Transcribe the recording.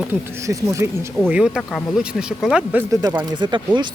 Тут щось може інше. Ой, і отака молочний шоколад без додавання. За такою ж.